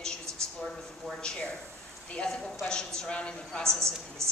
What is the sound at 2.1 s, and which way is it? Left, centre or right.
A woman's voice, centre.